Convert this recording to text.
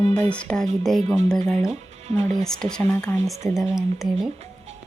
ತುಂಬ ಇಷ್ಟ ಆಗಿದೆ ಈ ಗೊಂಬೆಗಳು. ನೋಡಿ ಎಷ್ಟು ಚೆನ್ನಾಗಿ ಕಾಣಿಸ್ತಿದ್ದಾವೆ ಅಂತೇಳಿ.